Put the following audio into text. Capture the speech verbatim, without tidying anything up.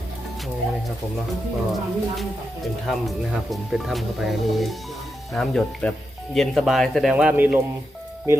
โอ้นี่ครับผมเนาะก็ เป็นถ้ำนะครับผมเป็นถ้ำเข้าไปมี น้ำหยดแบบเย็นสบายแสดงว่ามีลมมี